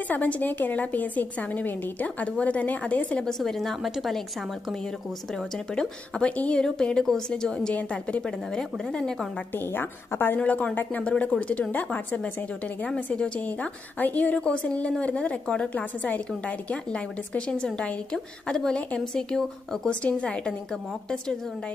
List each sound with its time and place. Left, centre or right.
0.1 s a woman's voice: left; by 4.2 s centre
5.8 s a woman's voice: centre
9.6 s a woman's voice: left; by 20.5 s centre